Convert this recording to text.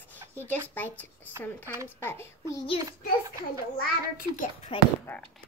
He just bites sometimes, but we use this kind of ladder to get Pretty Bird.